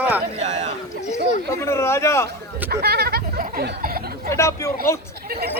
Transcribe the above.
Tamil Raja, Shut up your mouth.